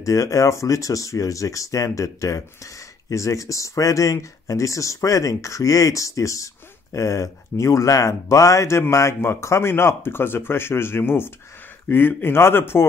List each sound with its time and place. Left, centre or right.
0.0 s a man's voice: left